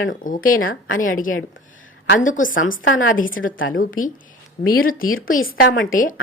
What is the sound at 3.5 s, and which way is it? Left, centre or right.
Speech, left.